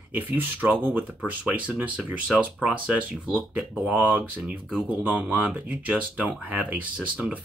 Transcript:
If you struggle with the persuasiveness of your sales process, you've looked at blogs and you've Googled online, but you just don't have a system to